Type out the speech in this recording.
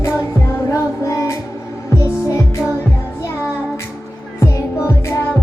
Podział rower, gdzie się podział wiatr, gdzie podział.